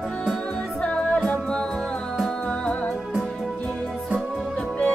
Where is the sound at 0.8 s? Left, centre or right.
Centre.